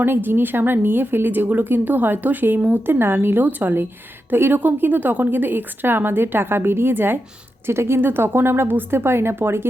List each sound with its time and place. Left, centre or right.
0.0 s a woman's voice: right